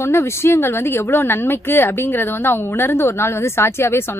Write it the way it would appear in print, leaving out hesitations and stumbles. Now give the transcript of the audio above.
சொன்ன விஷயங்கள் வந்து எவ்வளவு நன்மைக்கு அப்படிங்கறத வந்து அவங்க உணர்ந்து ஒரு நாள் வந்து சாட்சியாவே சொன்னாங்க.